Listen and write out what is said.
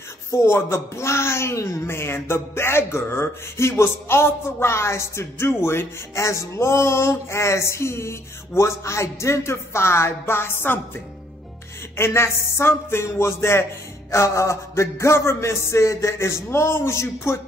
For the blind man, the beggar, he was authorized to do it as long as he was identified by something. And that something was that the government said that as long as you put